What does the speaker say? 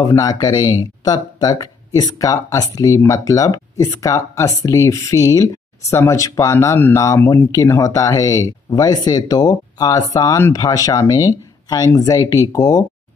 ना करें, तब तक इसका असली मतलब, इसका असली फील समझ पाना नामुमकिन होता है। वैसे तो आसान भाषा में एंग्जाइटी को।